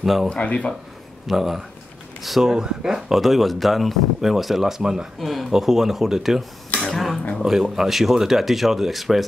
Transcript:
Now, I lift up. Now, so although it was done, when was that, last month? Or who want to hold the tail? Okay, she hold the tail. I teach her how to express.